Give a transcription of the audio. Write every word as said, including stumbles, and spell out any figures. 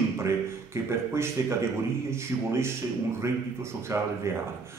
Sempre che per queste categorie ci volesse un reddito sociale reale.